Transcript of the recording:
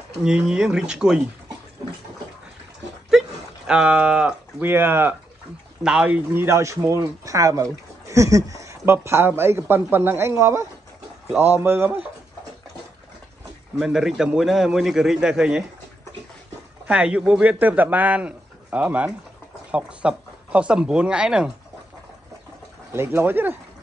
ញីញៀងរីកឆ្គុយតិច អឺវាដោយញីដោយឈ្មោលផើមទៅ បើផើមអីក៏ប៉ុណ្ណឹងអីងាប់ល្អមើលងាប់មិនរីកតែមួយហ្នឹង មួយនេះក៏រីកដែរឃើញទេ។ ហើយអាយុរបស់វាទើបតែបានអឺប្រហែល60 69ថ្ងៃហ្នឹងលេខលយទៀតណា។